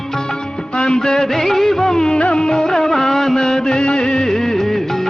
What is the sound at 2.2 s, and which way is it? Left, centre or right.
Music, centre.